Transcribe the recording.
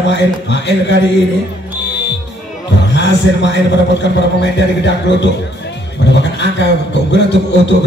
Mail kali ini berhasil Mail mendapatkan para pemain dari Gedang Kluthuk, mendapatkan angka keunggulan untuk.